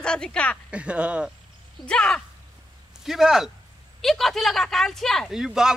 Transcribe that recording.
जी का। जा की भेल? ई कथी लगा के आयल छियै? ई बाबू।